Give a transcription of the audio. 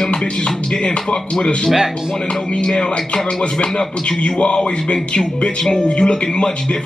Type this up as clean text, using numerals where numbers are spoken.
Them bitches who didn't fuck with us. Facts. But wanna know me now like Kevin, what's been up with you? You always been cute, bitch move. You looking much different.